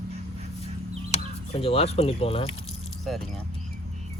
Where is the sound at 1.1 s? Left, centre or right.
Left.